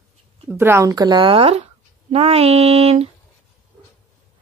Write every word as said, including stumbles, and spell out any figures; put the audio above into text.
Brown color nine.